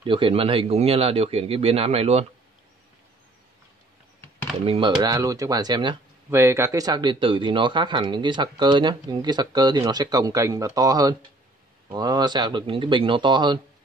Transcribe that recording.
Điều khiển màn hình cũng như là điều khiển cái biến áp này luôn. Để mình mở ra luôn cho các bạn xem nhé. Về các cái sạc điện tử thì nó khác hẳn những cái sạc cơ nhé. Những cái sạc cơ thì nó sẽ cồng kềnh và to hơn, nó sạc được những cái bình nó to hơn.